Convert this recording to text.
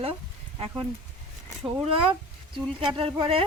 এখন সৌরভ চুল কাটার পরে।